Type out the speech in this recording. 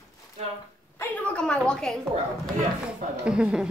No. I need to work on my walking. 4 hours. Yeah, 4 or 5 hours.